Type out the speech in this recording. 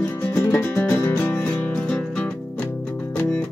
(no speech)